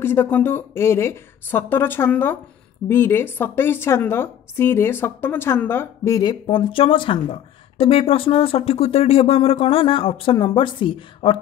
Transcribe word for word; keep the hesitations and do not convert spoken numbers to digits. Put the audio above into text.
କିଛି ଦେଖନ୍ତୁ, ଏରେ ସତର ଛାନ୍ଦ, ବିରେ ସତେଇଶ ଛାନ୍ଦ, ସିରେ ସପ୍ତମ ଛାନ୍ଦ, ଡିରେ ପଞ୍ଚମ ଛାନ୍ଦ। ତେବେ ଏ ପ୍ରଶ୍ନର ସଠିକ୍ ଉତ୍ତରଟି ହେବ ଆମର କ'ଣ ନା option number C.